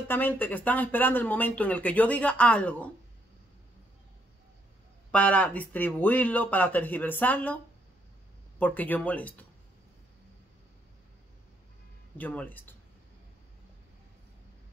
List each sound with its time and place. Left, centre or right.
0.1 s speech: centre
5.1 s speech: centre
8.5 s speech: centre
12.2 s speech: centre